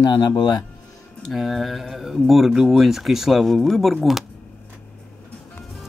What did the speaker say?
Она была городу воинской славы Выборгу.